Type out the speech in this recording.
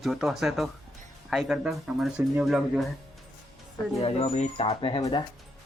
જોતો હશે તો હાઈ કરતા તમારે શૂન્ય બ્લોગ જો હે. જો ભાઈ તાપે હે બધા.